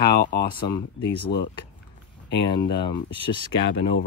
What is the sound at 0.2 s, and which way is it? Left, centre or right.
Speech, left.